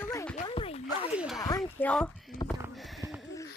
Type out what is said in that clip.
Wait, what am I yelling about? I don't care.